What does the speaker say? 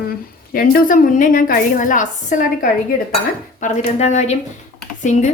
2 ദിവസം മുന്നേ ഞാൻ കഴുകി നല്ല അസലായിട്ട് കഴുകിയെടുത്താണ്. പറഞ്ഞിട്ട് എന്താ കാര്യം, സിങ്ക്.